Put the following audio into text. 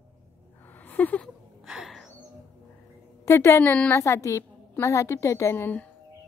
Dadanen Mas Adib. Mas Adib dadanen.